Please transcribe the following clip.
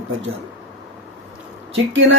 పద్యాలు. చిక్కిన.